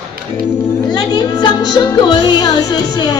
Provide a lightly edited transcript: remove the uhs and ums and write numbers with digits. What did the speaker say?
来点掌声鼓励哦，谢谢。